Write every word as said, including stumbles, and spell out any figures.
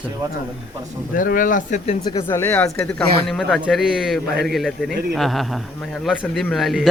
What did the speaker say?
दरवेळेला असतात त्यांचं कसं झालंय, आज काहीतरी कामानिमित्त आचारी बाहेर गेल्या त्यांनी, हां हां हां मग ह्यांना संधी मिळाली.